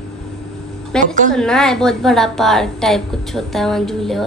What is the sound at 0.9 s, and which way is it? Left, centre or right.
A woman's voice, centre.